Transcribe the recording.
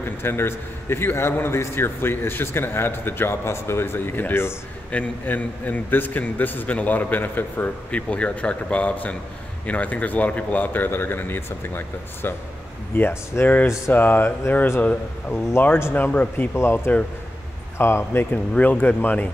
Contenders. If you add one of these to your fleet, it's just going to add to the job possibilities that you can do. And this has been a lot of benefit for people here at Tractor Bob's, and you know, I think there's a lot of people out there that are going to need something like this. So yes, there is a large number of people out there making real good money.